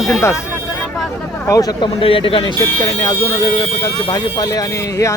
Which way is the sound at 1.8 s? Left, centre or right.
Left.